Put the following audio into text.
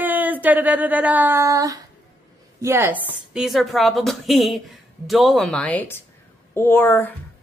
Is da da da da da da. Yes, these are probably dolomite or